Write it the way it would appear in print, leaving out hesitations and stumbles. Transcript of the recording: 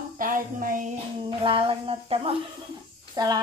Kahit may nilalagnat ka, ma'am. Salamat.